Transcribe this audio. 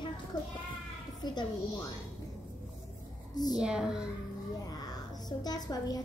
Have to cook the food that we want. Yeah. So, yeah. So that's why we have.